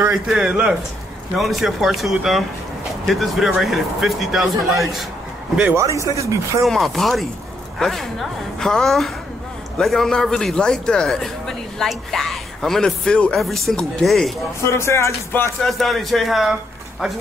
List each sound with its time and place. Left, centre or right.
0.1 s a man's voice: centre
5.8 s speech: right
6.6 s a man's voice: centre
14.6 s speech: left
15.6 s a man's voice: centre